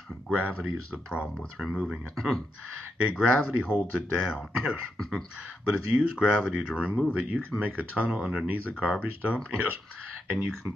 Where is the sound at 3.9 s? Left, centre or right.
Centre.